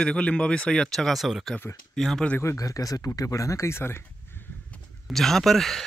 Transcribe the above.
देखो लिम्बा भी सही अच्छा खासा हो रखा है। फिर यहाँ पर देखो घर कैसे टूटे पड़े हैं ना कई सारे। जहाँ पर।